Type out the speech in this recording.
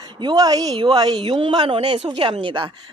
요 아이 6만원에 소개합니다.